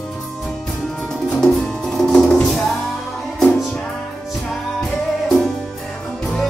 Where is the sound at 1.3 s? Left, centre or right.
Centre.